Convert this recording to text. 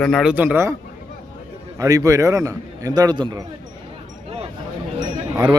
ఎవరన్నా అడుగుతుండ్రా? అడిగిపోయారు ఎవరన్నా? ఎంత అడుగుతుండ్రు? 60.